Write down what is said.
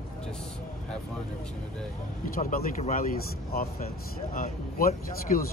Just have fun every single day. You talked about Lincoln Riley's offense. What skills